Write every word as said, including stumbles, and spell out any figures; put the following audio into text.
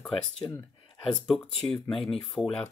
Question: has BookTube made me fall out